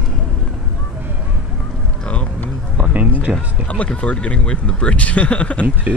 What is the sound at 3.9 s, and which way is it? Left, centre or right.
Speech, left.